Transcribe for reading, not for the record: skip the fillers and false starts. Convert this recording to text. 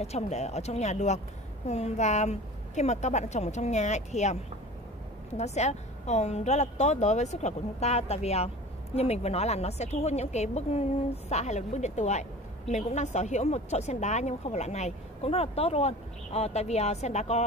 Trồng để ở trong nhà được. Và khi mà các bạn trồng ở trong nhà ấy, thì nó sẽ rất là tốt đối với sức khỏe của chúng ta, tại vì như mình vừa nói là nó sẽ thu hút những cái bức xạ hay là bức điện tử ấy. Mình cũng đang sở hữu một chậu sen đá nhưng không phải loại này, cũng rất là tốt luôn. Tại vì sen đá có.